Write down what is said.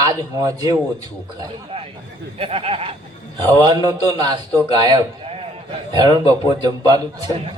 આજ હોજે ઓછું ખાય, હવાનો તો નાસ્તો ગાયબ. હેરણ બપોર જમવાનું જ છે.